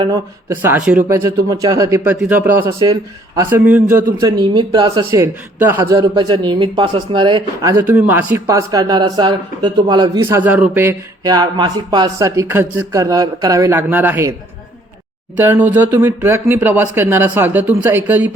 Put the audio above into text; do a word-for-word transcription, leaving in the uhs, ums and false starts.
तर सहाशे रुपयाचा तुमच्यासाठी परतीचा प्रवास असेल. असं मिळून जर तुमचा नियमित प्रवास असेल तर हजार रुपयाचा नियमित पास असणार आहे आणि जर तुम्ही मासिक पास काढणार असाल तर तुम्हाला वीस हजार रुपये ह्या मासिक पाससाठी खर्च करणार करावे लागणार आहेत. मित्रांनो, जर तुम्ही ट्रकनी प्रवास करणार असाल तर तुमचा एकरी.